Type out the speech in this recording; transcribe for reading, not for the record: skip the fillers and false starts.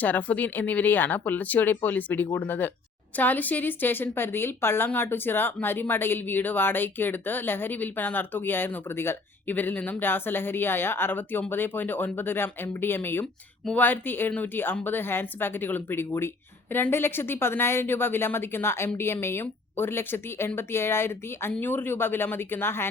ഷറഫുദ്ദീൻ എന്നിവരെയാണ് പുലർച്ചെയോടെ police പിടികൂടുന്നത്. Chalissery station പരിധിയിൽ പള്ളങ്ങാട്ടുചിറ നരിമടയിൽ വീട് വാടകയ്ക്കെടുത്ത് ലഹരി വിൽപ്പന നടത്തുകയായിരുന്നു പ്രതികൾ. ഇവരിൽ നിന്നും രാസലഹരിയായ 69.9 ഗ്രാം MDMAയും 3750 ഹാൻസ് പാക്കറ്റുകളും പിടികൂടി. 2,10,000 രൂപ വിലമതിക്കുന്ന MDMAയും 1,87,500 രൂപ വിലമതിക്കുന്ന.